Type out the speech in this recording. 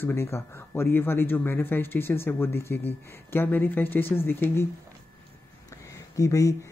बनेगा और ये वाली जो मैनिफेस्टेशंस है वो दिखेगी। क्या मैनिफेस्टेशंस दिखेंगी कि भाई?